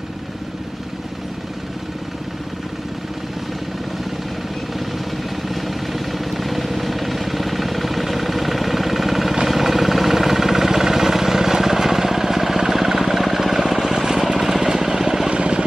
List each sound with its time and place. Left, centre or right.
5.5 s vehicle: centre
9.5 s a sound: centre
14.4 s vehicle: centre
15.2 s vehicle: right